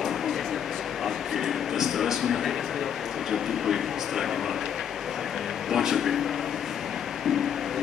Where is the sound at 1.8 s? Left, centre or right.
Centre.